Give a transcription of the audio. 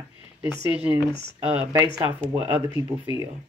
Decisions based off of what other people feel.